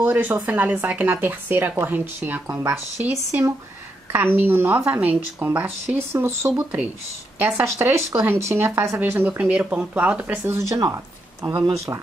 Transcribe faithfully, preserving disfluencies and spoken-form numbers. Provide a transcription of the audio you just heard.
Vou finalizar aqui na terceira correntinha com baixíssimo, caminho novamente com baixíssimo, subo três. Essas três correntinhas faz a vez no meu primeiro ponto alto, eu preciso de nove. Então, vamos lá.